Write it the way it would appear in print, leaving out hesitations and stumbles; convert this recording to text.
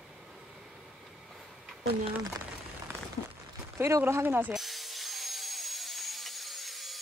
그냥 브이로그로 확인하세요.